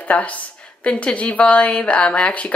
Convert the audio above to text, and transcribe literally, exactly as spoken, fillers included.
That vintagey vibe. Um, I actually got